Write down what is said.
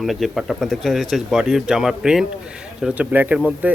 সামনে যে পার্টটা আপনার দেখছেন, এটা হচ্ছে বডির জামার প্রিন্ট, সেটা হচ্ছে ব্ল্যাকের মধ্যে।